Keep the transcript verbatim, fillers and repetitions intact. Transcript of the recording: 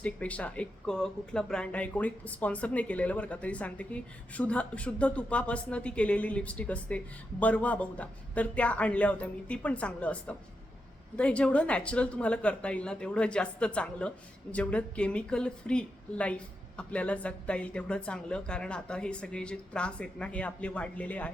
लिपस्टिकपेक्षा एक अ, कुठला ब्रँड आहे, कोणी स्पॉन्सर नाही केलेलं बरं का, तरी सांगते की शुद्ध शुद्ध तुपापासनं ती केलेली लिपस्टिक असते, बरवा बहुधा, तर त्या आणल्या होत्या मी, ती पण चांगलं असतं. तर हे जेवढं नॅचरल तुम्हाला करता येईल ना तेवढं जास्त चांगलं. जेवढं chemical free life आपल्याला जगता येईल तेवढं चांगलं, कारण आता हे सगळे जे त्रास आहेत ना हे आपले वाढलेले आहेत.